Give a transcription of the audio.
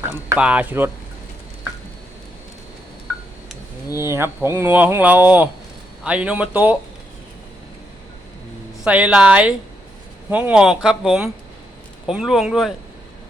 น้ำปลาชูรส นี่ครับผงนัวของเรา อายิโนโมโตะ ใส่หลาย หัวงอกครับผม ผมร่วงด้วย